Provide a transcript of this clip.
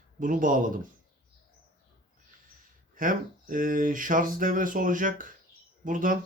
Bunu bağladım. Hem şarj devresi olacak buradan.